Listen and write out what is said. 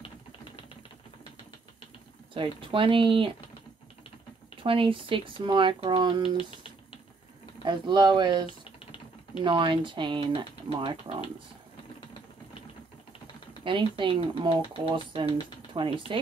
So 26 microns, as low as 19 microns. Anything more coarse than 26.